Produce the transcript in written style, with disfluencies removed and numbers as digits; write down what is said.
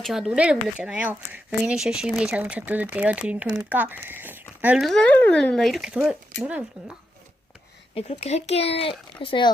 제가 노래를 불렀잖아요. 이니셜 12 자동차 뜯을 때요. 드림토미카 이렇게 노래를 불렀나? 네, 그렇게 했긴 했어요.